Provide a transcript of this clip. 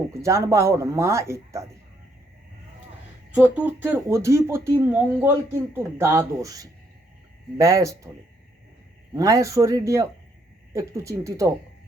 যানবাহন, মা ইত্যাদি। চতুর্থের অধিপতি মঙ্গল কিন্তু দ্বাদশী, ব্যয়স্থলে। মায়ের শরীর নিয়ে একটু চিন্তিত।